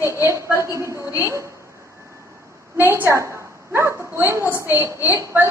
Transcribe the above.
एक पल की भी दूरी नहीं चाहता ना, तो कोई मुझसे एक पल।